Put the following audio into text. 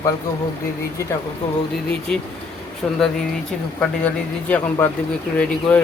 গোপালকেও ভোগ দিয়ে দিয়েছি, ঠাকুরকেও ভোগ দিয়ে দিয়েছি, সন্ধ্যা দিয়ে দিয়েছি, ধূপকাঠি জ্বালিয়ে দিয়েছি। এখন বাদদেবকে একটু রেডি করে।